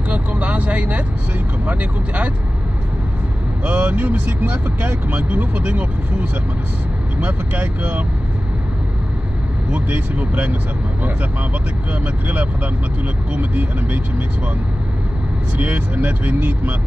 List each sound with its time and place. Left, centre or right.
0.1 s vehicle: right
1.7 s speech: right
3.6 s speech: right
7.2 s speech: right
9.8 s speech: right
11.9 s speech: right
15.6 s speech: right